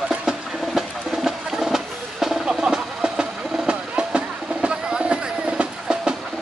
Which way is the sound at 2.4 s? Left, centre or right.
Centre.